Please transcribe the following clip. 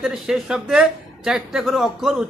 শেষ শব্দে চারটা করে অক্ষর।